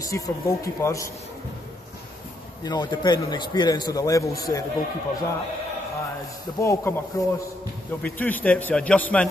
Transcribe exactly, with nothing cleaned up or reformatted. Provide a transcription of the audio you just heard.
See from goalkeepers, you know, depending on the experience or the levels uh, the goalkeeper's at, as the ball come across, there'll be two steps of adjustment.